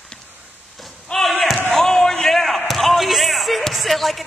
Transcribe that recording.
Oh yeah! Oh yeah! Oh He yeah! sinks it like a